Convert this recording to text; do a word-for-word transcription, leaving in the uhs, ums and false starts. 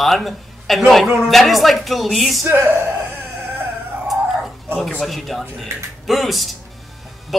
No, And like, that no, no, no, no. is like the least. Look at what you done did. Boost! But